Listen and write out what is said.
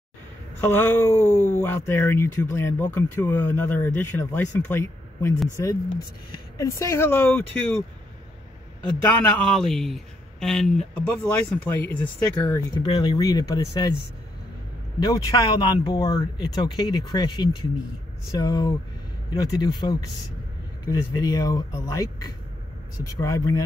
Hello out there in YouTube land. Welcome to another edition of License Plate Wins and Sins. And say hello to Adana Ali. And above the license plate is a sticker. You can barely read it, but it says, "No child on board. It's okay to crash into me." So, you know what to do, folks. Give this video a like, subscribe, ring that